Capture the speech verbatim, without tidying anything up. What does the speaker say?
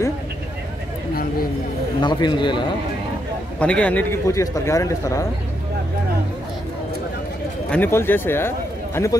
నలభై ఎనిమిది వేల. పనికి అన్నిటికీ పూర్తి చేస్తారు, గ్యారంటీ ఇస్తారా? అన్ని పనులు చేసాయా? అన్ని పనులు.